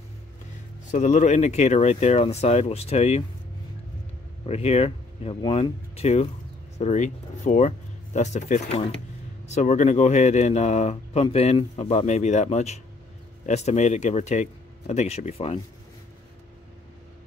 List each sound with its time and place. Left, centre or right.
0.9 s speech: left
4.5 s speech: left